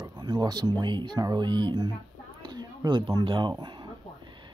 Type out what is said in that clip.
He lost some weight. He's not really eating. Really bummed out.